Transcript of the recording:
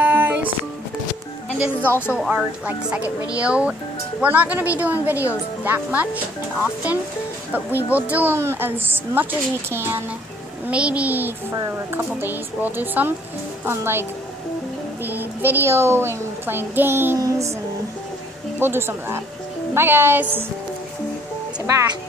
Guys. And this is also our second video. We're not going to be doing videos that much and often, but we will do them as much as we can. Maybe for a couple days we'll do some on the video and playing games, and we'll do some of that. Bye guys. Say bye.